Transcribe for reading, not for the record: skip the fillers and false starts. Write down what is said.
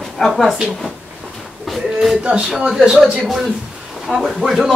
Ap pase. Tansyon an te soti pou l tounen.